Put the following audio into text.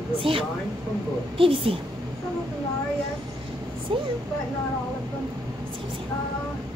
Sam. Baby Sam. Some of them are, yes. Sam. But not all of them. Sam, Sam.